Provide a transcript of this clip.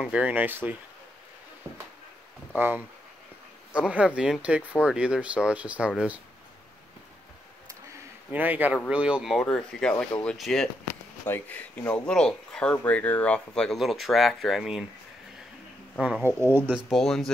Very nicely. I don't have the intake for it either, so that's just how it is. You know, you got a really old motor if you got like a legit, like, you know, little carburetor off of like a little tractor. I mean, I don't know how old this Bolens